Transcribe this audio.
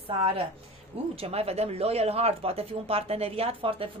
Ce mai vedem? Loyal Heart, poate fi un parteneriat foarte frumos.